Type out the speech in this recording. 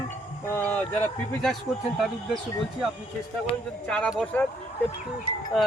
যারা পেঁপে চাষ করছেন তাদের উদ্দেশ্যে বলছি, আপনি চেষ্টা করেন যদি চারা বসার একটু।